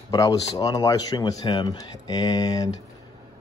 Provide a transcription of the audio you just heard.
But I was on a live stream with him, and